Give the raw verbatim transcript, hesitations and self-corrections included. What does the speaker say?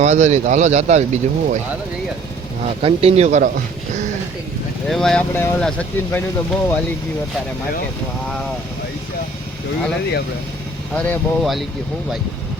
વાંધો નહીં, તો હાલો જતા આવી, બીજું શું હોય? હાલો જઈએ. હા, કન્ટિન્યુ કરો. એ ભાઈ, આપણે ઓલા સચિનભાઈ નું તો બહુ હાલી ગયું અત્યારે માર્કેટમાં. હા. પૈસા જોયું નથી આપણે. અરે, બહુ હાલી ગયું હું ભાઈ.